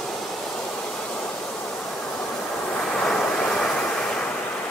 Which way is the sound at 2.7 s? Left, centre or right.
Centre.